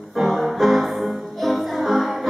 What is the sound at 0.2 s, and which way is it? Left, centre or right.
Music, centre.